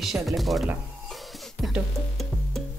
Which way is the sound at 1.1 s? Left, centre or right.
Centre.